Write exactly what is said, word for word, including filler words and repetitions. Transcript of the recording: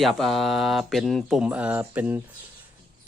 ยบเอ่อเป็นปุ่มเอ่อเป็น